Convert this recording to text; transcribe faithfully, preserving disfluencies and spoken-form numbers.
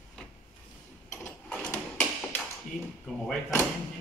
Y como veis también tiene